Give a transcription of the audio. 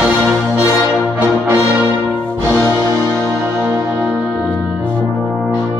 (no speech)